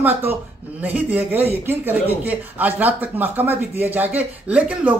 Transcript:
तो नहीं दिए गए। यकीन करेंगे कि आज रात तक महकमा भी दिए जाएंगे, लेकिन लोग।